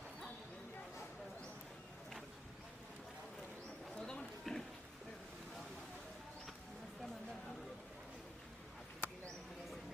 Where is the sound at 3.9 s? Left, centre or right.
Centre.